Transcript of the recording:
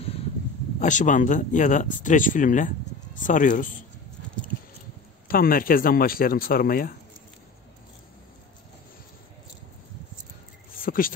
Aşı bandı ya da streç filmle sarıyoruz. Tam merkezden başlayalım sarmaya. Sıkıştır.